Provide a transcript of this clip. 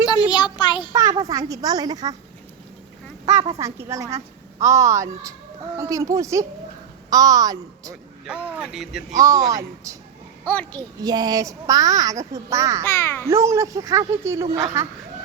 ต้องเลี้ยวไป ป้าภาษาอังกฤษว่าอะไรนะคะ ป้าภาษาอังกฤษว่าอะไรคะ aunt น้องพิมพ์พูดสิ aunt โอ้ยอย่าดีดอย่าดีดตัวดิ aunt โอ้ดิ Yes ป้าก็คือป้า ป้า ลุงแล้วคะพี่จีลุงแล้วคะ